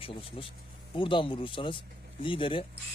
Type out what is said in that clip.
Olursunuz. Buradan vurursanız lideri.